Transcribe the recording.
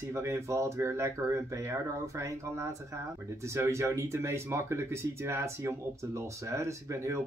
Waarin Vought weer lekker hun PR eroverheen kan laten gaan. Maar dit is sowieso niet de meest makkelijke situatie om op te lossen. Dus ik ben heel